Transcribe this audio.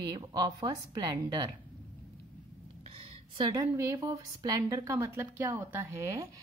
Wave of a splendour. Sudden wave of splendour का मतलब क्या होता है?